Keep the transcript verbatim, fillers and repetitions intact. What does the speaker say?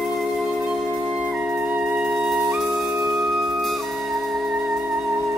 (no speech)